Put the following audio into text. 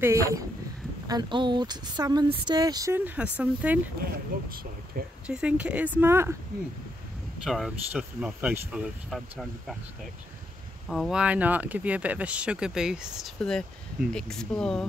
Be an old salmon station or something. Yeah, it looks like it. Do you think it is, Matt? Mm. Sorry, I'm stuffing my face full of Fantastics. Oh, why not? Give you a bit of a sugar boost for the explore.